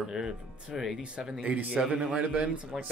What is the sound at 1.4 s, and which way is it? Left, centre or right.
Speech, right.